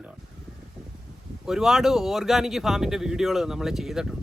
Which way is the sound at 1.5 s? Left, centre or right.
Centre.